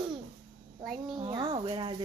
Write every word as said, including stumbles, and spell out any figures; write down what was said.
อะไรเนี่ย อ๋อ เวลา